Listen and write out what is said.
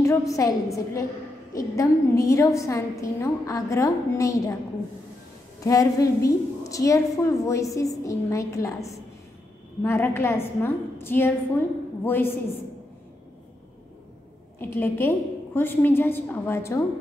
Drop silence એટલે એકદમ નીરવ શાંતિનો આગ્રહ નહીં રાખું. There will be cheerful voices in my class. મારા ક્લાસમાં ચીયરફુલ વોઇસીસ એટલે કે ખુશમિજાજ અવાજો.